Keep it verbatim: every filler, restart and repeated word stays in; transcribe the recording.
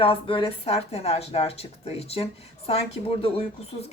Biraz böyle sert enerjiler çıktığı için sanki burada uykusuz.